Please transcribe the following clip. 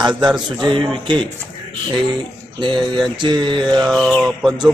खासदार सुजय विखे यांचे पंजोबा.